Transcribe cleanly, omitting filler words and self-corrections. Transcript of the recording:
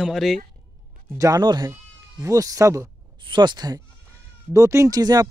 हमारे जानवर हैं वो सब स्वस्थ हैं। दो तीन चीज़ें आपको।